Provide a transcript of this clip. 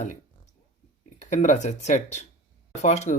కింద రాసేది సెట్. ఫాస్ట్గా.